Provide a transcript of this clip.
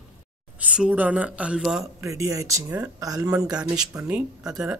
சூடான அல்வா ரெடி ஆயிடுச்சுங்க. Almond Cornish பண்ணி அதை